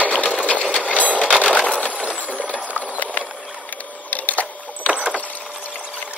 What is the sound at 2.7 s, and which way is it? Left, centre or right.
Clip-clop, left.